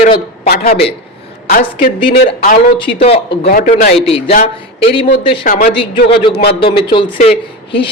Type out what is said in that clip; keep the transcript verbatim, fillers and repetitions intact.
ফেরত পাঠাবে। আজকের দিনের আলোচিত ঘটনা এটি, যা এরই মধ্যে সামাজিক যোগাযোগ মাধ্যমে চলছে।